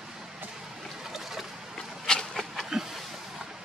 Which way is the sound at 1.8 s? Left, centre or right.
Centre.